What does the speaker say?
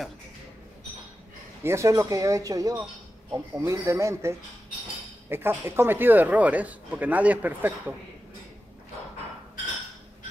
Y eso es lo que he hecho yo, humildemente. He cometido errores, porque nadie es perfecto.